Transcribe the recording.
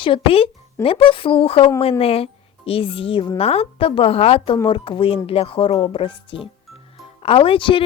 Що ти не послухав мене і з'їв надто багато морквин для хоробрості. Але через